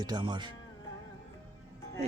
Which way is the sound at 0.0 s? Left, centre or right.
Centre.